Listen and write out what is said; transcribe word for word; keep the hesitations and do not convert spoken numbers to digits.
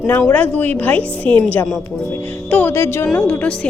না, ওরা দুই ভাই সেম জামা পরবে, তো ওদের জন্য দুটো।